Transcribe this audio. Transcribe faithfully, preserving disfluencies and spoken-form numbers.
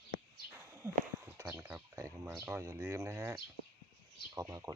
ทุกท่านครับใครเข้ามาก็อย่าลืมนะฮะ เข้ามากด